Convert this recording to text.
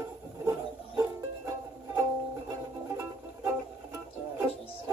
Right behind you. You're interesting.